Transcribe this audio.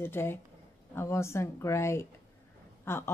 Yesterday. I wasn't great at